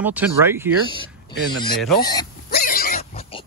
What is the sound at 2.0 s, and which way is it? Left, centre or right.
Speech, centre.